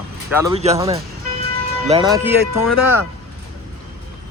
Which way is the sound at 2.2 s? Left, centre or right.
Centre.